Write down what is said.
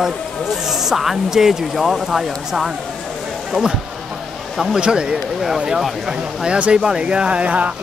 傘遮住咗個太陽傘，咁啊等佢出嚟，唯有係啊，400嚟嘅係啊。